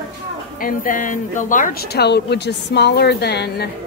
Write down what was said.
And then the large tote, which is smaller than